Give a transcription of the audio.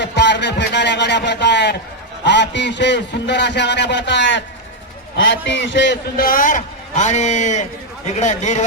पारणे फिरणाऱ्या गाड्या पळतायत. अतिशय सुंदर अशा गाड्या पळतायत, अतिशय सुंदर. आणि इकडे.